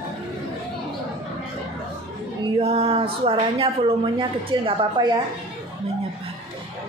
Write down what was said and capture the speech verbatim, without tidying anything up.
Iya, suaranya volumenya kecil nggak apa-apa ya. Menyebab.